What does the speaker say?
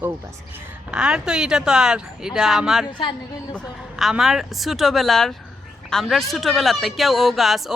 ও গাছ। আর তো এটা তো আর এটা আমার ছোটবেলার, আমরা ছোটবেলা থেকে ও গাছ।